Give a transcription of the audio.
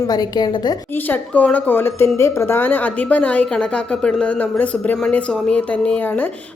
വരയ്ക്കേണ്ടത്. ഈ ഷഡ്കോണ കോലത്തിന്റെ പ്രധാന അധിപനായി കണക്കാക്കപ്പെടുന്നത് നമ്മുടെ സുബ്രഹ്മണ്യ സ്വാമിയെ തന്നെയാണ്.